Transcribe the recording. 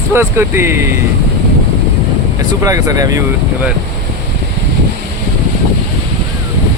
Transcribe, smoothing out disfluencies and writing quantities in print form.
Scooty சூப்பராக இருக்கு sir view. இங்கே பாரு.